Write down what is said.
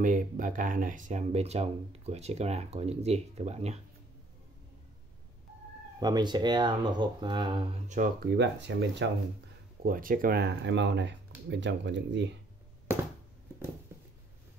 3K này, xem bên trong của chiếc camera có những gì các bạn nhé. Và mình sẽ mở hộp cho quý bạn xem bên trong của chiếc camera Imou này, bên trong có những gì.